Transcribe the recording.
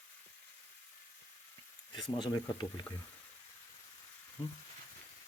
Зі смаженою картопелькою.